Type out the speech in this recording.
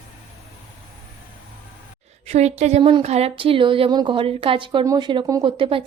শরীরটা যেমন খারাপ ছিল, যেমন ঘরের কাজকর্ম সেরকম করতে পারছি।